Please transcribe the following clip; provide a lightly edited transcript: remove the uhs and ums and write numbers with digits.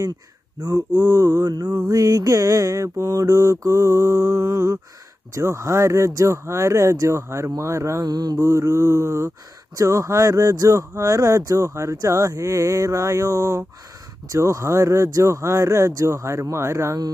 ᱱᱩᱜᱼᱩ ᱱᱩᱭ ᱜᱮ ᱯᱩᱸᱰᱩᱠᱩ᱾ ᱡᱚᱦᱟᱨ ᱡᱚᱦᱟᱨ ᱡᱚᱦᱟᱨ ᱢᱟᱨᱟᱝ ᱵᱩᱨᱩ, ᱡᱚᱦᱟᱨ ᱡᱚᱦᱟᱨ ᱡᱚᱦᱟᱨ ᱡᱟᱦᱮᱨ ᱟᱭᱳ, ᱡᱚᱦᱟᱨ ᱡᱚᱦᱟᱨ ᱡᱚᱦᱟᱨ ᱢᱟᱨᱟᱝ᱾